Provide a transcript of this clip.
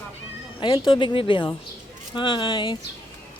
Ayun tubig, bibi, oh. Hi.